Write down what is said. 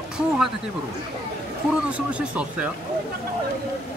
푸 하는 힘으로. 코로는 숨을 쉴 수 없어요.